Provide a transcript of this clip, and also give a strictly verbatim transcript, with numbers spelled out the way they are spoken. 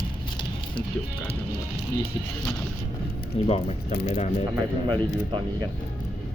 บรรจุการ์ดทั้งหมด ยี่สิบห้า มีบอกไหมจำไม่ได้ไม่ได้ ทำไมเพิ่งมารีวิวตอนนี้กัน